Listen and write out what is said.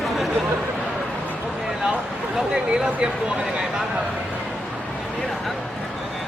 โอเคแล้วเพลงนี้เราเตรียมตัวกันยังไงบ้างครับ เพลงนี้เหรอครับ